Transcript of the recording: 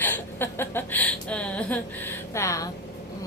เออ จ้ะ